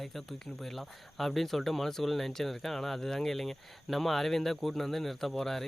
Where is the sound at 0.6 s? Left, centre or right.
Centre.